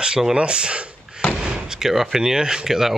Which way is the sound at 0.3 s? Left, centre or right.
Right.